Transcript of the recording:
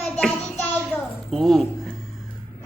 Daddy tiger. Ooh.